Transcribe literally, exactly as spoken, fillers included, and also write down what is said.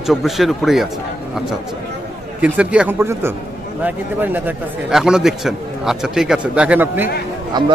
চব্বিশের উপরেই আছে। আচ্ছা আচ্ছা, কিনছেন কি এখন পর্যন্ত? না, কিনতে পারি না, দেখতেছি। এখনো দেখছেন। আচ্ছা ঠিক আছে, দেখেন আপনি। আমরা।